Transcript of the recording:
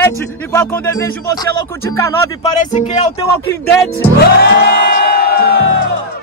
Igual quando eu vejo você louco de K9, parece que é o teu Walking Dead.